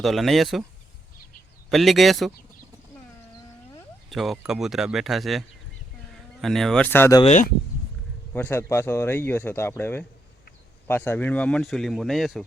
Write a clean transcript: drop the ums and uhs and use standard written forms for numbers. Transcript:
તો નહીં હશું, પલ્લી ગઈ હશું. જો કબૂતરા બેઠા છે અને વરસાદ હવે વરસાદ પાછો રહી ગયો છે, તો આપણે હવે પાછા વીણવા મળશું લીંબુ, નહીં હશું.